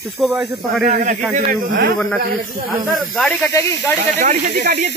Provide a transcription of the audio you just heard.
इसको ऐसे पकड़े रहिए, कंटिन्यू वीडियो बनना चाहिए। अंदर गाड़ी कटेगी, गाड़ी कटेगी, गाड़ी से काटिए।